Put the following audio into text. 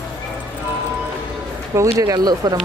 But we just got to look for the